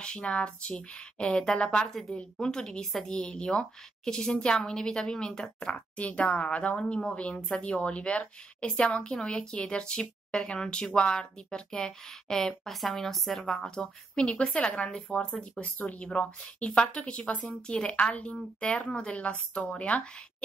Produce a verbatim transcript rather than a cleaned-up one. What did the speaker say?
Trascinarci eh, dalla parte del punto di vista di Elio, che ci sentiamo inevitabilmente attratti da, da ogni movenza di Oliver e stiamo anche noi a chiederci perché non ci guardi, perché eh, passiamo inosservato. Quindi questa è la grande forza di questo libro, il fatto che ci fa sentire all'interno della storia.